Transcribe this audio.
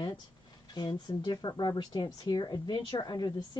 And some different rubber stamps here. Adventure Under the Sea.